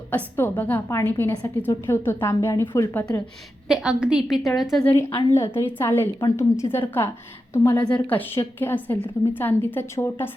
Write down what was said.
असतो बघा, पाणी पिण्यासाठी जो ठेवतो तांब्या आणि फुलपात्र, ते अगदी पितळेचं जरी आणलं तरी चालेल, पण तुम्हाला जर का शक्य असेल तर तुम्ही चांदीचा छोटासा.